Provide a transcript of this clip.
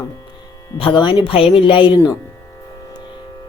ഭഗവാന് ഭയമില്ലായിരുന്നു.